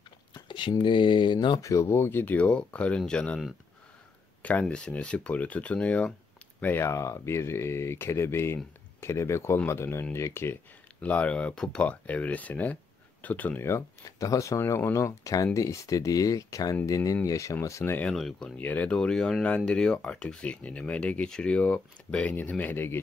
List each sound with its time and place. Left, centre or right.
0.3 s speech: left
1.6 s speech: left; by 3.3 s centre
4.4 s speech: centre
6.6 s speech: left
6.9 s speech: left
11.0 s speech: centre
13.7 s speech: left
18.1 s speech: centre
18.6 s speech: left
18.9 s speech: centre; by 22.9 s left